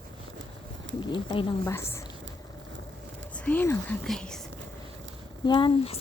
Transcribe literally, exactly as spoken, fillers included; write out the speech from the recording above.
Naghihintay ng bus. So, yan ang guys. Yan.